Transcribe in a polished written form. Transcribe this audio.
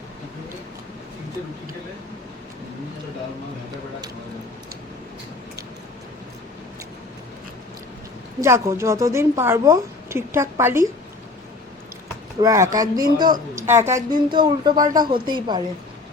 টিফিনে তিনটে রুটি খেলে ডাল মাল ঘাটা বেড়া খাওয়া যাবে। দেখো, যতদিন পারবো ঠিকঠাক পালি। এবার এক একদিন তো উল্টো পাল্টা হতেই পারে।